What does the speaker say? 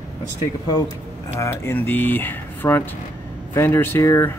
Let's take a poke in the front fenders here.